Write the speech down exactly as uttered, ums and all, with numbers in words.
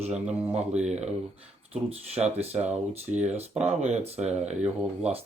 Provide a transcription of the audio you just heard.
Не могли е, втручатися у ці справи. Це його власна.